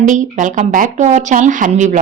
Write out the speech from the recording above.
అండి, welcome back to our channel Hanvi.